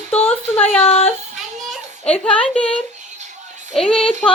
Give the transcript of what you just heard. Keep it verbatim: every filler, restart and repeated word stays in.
Kutlu olsun Ayaz. Anne. Efendim. Evet.